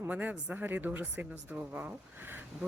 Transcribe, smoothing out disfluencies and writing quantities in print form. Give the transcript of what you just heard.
Мене взагалі дуже сильно здивував, бо